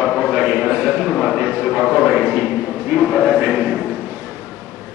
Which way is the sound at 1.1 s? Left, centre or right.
Centre.